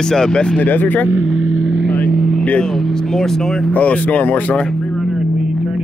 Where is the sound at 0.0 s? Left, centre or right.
Centre.